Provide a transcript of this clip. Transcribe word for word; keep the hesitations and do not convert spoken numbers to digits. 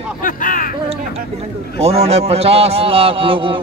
उन्होंने पचास लाख लोगों।